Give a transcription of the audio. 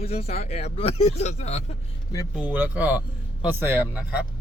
สาวๆแอบด้วย สาวๆแม่ปูแล้วก็พ่อแซมนะครับ